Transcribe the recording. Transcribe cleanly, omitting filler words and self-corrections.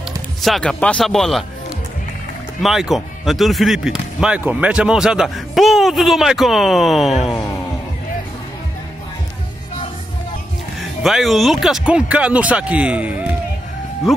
Saca, passa a bola. Maicon, Antônio Felipe, Maicon, mete a mãozada. Ponto do Maicon! Vai o Lucas Conca no saque.